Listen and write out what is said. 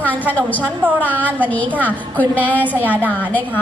ทานขนมชั้นโบราณวันนี้ค่ะ คุณแม่ชยาดานะคะ